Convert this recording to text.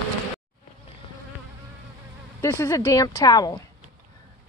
This is a damp towel.